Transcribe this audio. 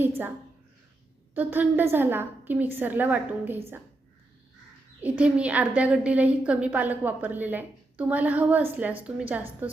घ्यायचा. तो थंड झाला की मिक्सरला वाटून घ्यायचा. इथे मी अर्ध्या गड्डीलाही कमी पालक वापरलेला आहे. तुम्हाला हवं असल्यास तुम्ही जास्त.